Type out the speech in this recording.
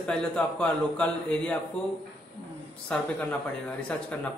पहले तो आपका लोकल एरिया आपको सर्वे करना पड़ेगा, रिसर्च करना।